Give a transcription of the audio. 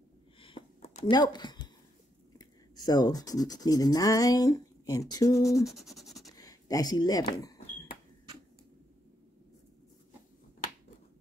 Nope. So need a 9 and 2. That's 11.